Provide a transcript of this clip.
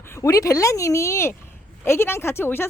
우리 벨라님이 애기랑 같이 오셨.